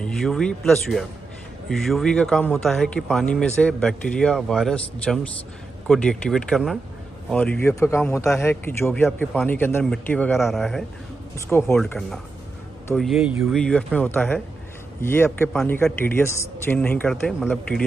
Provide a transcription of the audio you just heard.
UV plus UF। UV का काम होता है कि पानी में से bacteria, virus, germs को डीएक्टिवेट करना, और UF का काम होता है कि जो भी आपके पानी के अंदर मिट्टी वगैरह आ रहा है उसको होल्ड करना। तो ये UV UF में होता है। ये आपके पानी का TDS change नहीं करते, मतलब TDS।